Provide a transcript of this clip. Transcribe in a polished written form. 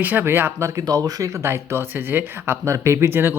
হিসাবে আপনার কিন্তু অবশ্যই একটা দায়িত্ব আছে যে আপনার বেবির যেন।